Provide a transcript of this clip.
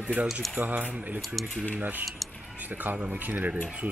Birazcık daha hem elektronik ürünler, işte kahve makineleri, su.